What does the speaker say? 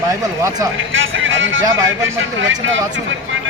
Bible वाचा आणि ज्या बायबलमधले वचनं वाचून.